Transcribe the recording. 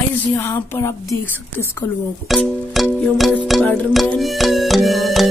Guys यहाँ पर आप देख सकते हैं इसका लोगो, ये हमारे स्पाइडरमैन।